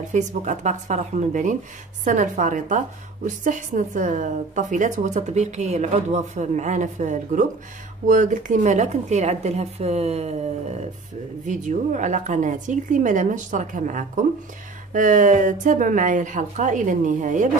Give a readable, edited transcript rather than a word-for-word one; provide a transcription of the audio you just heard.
الفيسبوك اطباق تفرح من بنين السنة الفارطه، واستحسنت الطفيلات هو تطبيقي العضوه معانا في ال groupe، وقلت لي مالا كنت لي نعدلها في فيديو على قناتي، قلت لي مالا ما نشتركها معاكم. تابعوا معايا الحلقة إلى النهاية.